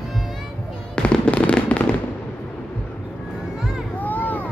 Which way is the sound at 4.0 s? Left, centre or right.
Left.